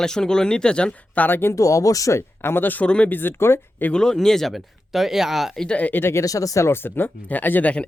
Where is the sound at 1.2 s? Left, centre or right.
Left.